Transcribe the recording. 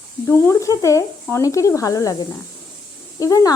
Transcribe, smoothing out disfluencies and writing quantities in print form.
ডুমুর খেতে অনেকেরই ভালো লাগে না, ইভেন।